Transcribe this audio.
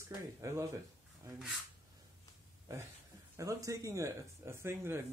Great. I love it. I love taking a thing that I've